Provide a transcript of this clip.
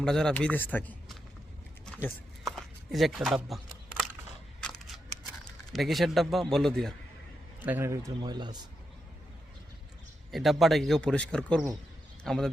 আমরা যারা বিদেশ থাকি, ঠিক আছে, এই যে একটা ডাব্বা, এটা কিসের ডাব্বা? বলদিয়ার। দেখেন এর ভিতরে ময়লা আছে। এই ডাব্বাটা কি কেউ পরিষ্কার করবো? আমাদের।